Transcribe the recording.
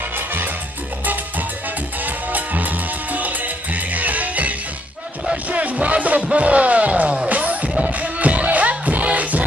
Congratulations, round of applause.